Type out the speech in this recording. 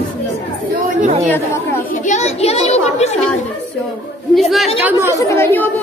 Все, не этого краса. Я на него подписан. Все. Не знаю, канал. Когда у него.